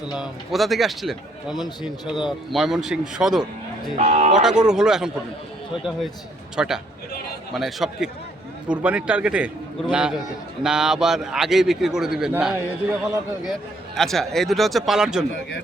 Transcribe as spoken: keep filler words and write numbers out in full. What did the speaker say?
কোথা থেকে আসছিলেন? ময়মনসিংহ সদর। ময়মনসিংহ সদর। জি। কটা গরু হলো এখন পর্যন্ত? ছয়টা হয়েছে। ছয়টা। মানে সব কি কুরবানির টার্গেটে না? কুরবানির target। না আবার আগেই বিক্রি করে দিবেন? না, এই দুটো পালার টার্গেট। আচ্ছা, এই দুটো হচ্ছে পালার জন্য।